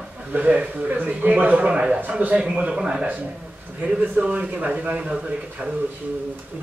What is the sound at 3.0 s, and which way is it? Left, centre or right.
A man's voice, right.